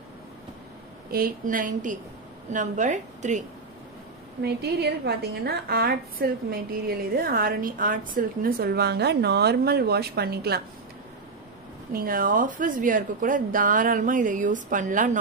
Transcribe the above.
890, number 3. Material பார்த்தீங்கன்னா art silk material. இது Arani art சில்க்னு சொல்லுவாங்க. நார்மல் வாஷ் பண்ணிக்கலாம். நீங்கள் ஆஃபீஸ் வியருக்கு கூட தாராளமாக இதை யூஸ் பண்ணலாம்.